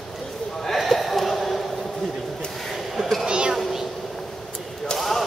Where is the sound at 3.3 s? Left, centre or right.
Right.